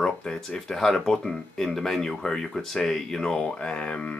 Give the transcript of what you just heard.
Updates, if they had a button in the menu where you could say, you know,